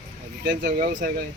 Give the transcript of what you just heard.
आणि त्यांचा व्यवसाय काय?